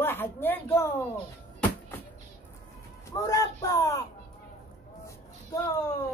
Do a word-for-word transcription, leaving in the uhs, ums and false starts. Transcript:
واحد اثنين جو. مربع جو.